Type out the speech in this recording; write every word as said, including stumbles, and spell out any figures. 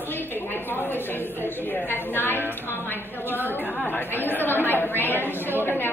Sleeping, I always use it at night on my pillow. I use it on my grandchildren.